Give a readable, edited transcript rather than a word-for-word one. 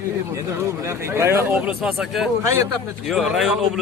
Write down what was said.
Endi bu bunaqa Rayon, oblast emas, aka. Qay etapda? Yo'q, rayon, oblast.